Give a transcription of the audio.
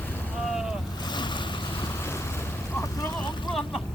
아, 들어가 엄청.